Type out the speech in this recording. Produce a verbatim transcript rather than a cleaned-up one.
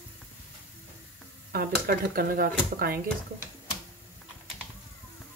आप इसका ढक्कन लगा के पकाएंगे इसको।